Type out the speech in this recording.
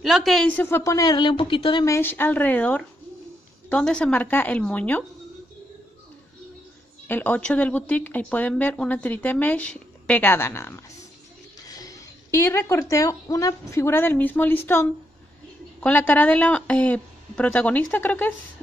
Lo que hice fue ponerle un poquito de mesh alrededor donde se marca el moño. El 8 del boutique, ahí pueden ver una tirita de mesh pegada nada más. Y recorté una figura del mismo listón con la cara de la protagonista, creo que es.